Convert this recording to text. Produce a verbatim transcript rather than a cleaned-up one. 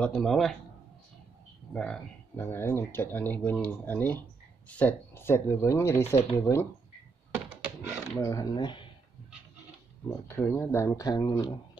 ត់ហ្មងណាបាទហ្នឹងហើយខ្ញុំចុចអានេះវិញអានេះ set set វាវិញ reset វាវិញមើលហ្នឹងនេះមើលឃើញដើមខាងខ្ញុំ។